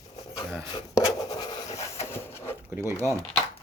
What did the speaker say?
자, 그리고 이건